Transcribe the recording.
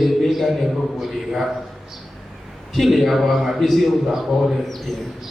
ပေးကမ်းတဲ့ပုဂ္ဂိုလ်တွေကဖြစ်လျာဘဝမှာပစ္စည်းဥစ္စာပေါ်တဲ့အပြင်။